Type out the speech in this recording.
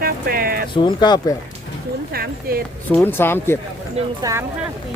98 098 037 037 1354.